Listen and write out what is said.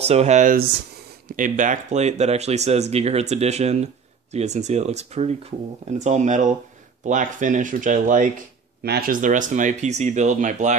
Also has a backplate that actually says Gigahertz Edition. So you guys can see it looks pretty cool. And it's all metal, black finish, which I like. Matches the rest of my PC build, my black.